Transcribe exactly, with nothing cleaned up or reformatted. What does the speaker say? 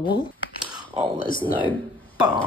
Oh, there's no bar.